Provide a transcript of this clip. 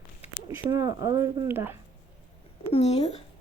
Şunu alırdım da. Ні.